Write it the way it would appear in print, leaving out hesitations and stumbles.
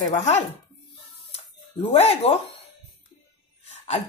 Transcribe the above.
Rebajar. Luego, al